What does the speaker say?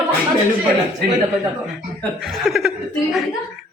Ganun pala. তুই খাবি না?